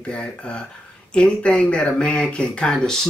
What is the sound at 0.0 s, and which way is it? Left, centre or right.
Speech, centre.